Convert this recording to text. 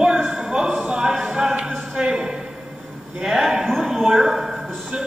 Lawyers from both sides sat at this table. Gad, your lawyer, was sitting.